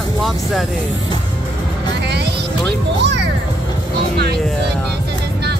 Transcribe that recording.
Locks that in. All right, we need more. Oh my goodness, this is not